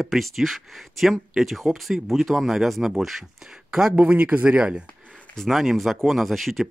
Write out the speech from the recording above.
Престиж, тем этих опций будет вам навязано больше. Как бы вы ни козыряли знанием закона о защите